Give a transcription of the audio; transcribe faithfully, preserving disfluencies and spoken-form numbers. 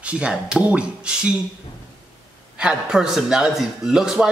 She had booty. She had personality. Looks wise,